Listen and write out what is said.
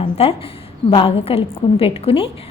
అంతా బాగా కలుపుకుని పెట్టుకుని.